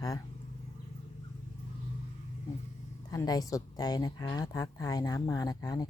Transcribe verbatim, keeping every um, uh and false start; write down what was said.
คะ ท่านใดสนใจนะคะ ทักทายน้ำมานะคะ